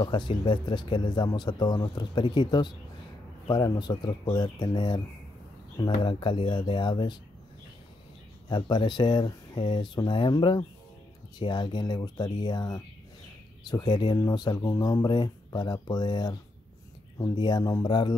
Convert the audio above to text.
Hojas silvestres que les damos a todos nuestros periquitos para nosotros poder tener una gran calidad de aves. Al parecer es una hembra. Si a alguien le gustaría sugerirnos algún nombre para poder un día nombrarla.